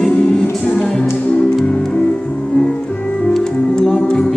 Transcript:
Tonight. Lock.